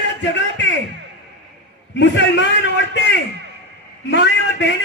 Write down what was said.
जगह पे मुसलमान औरतें, माएँ और बहनें।